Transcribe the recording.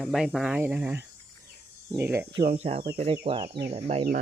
ใบไม้นะคะ นี่แหละช่วงเช้าก็จะได้กวาดนี่แหละใบไม้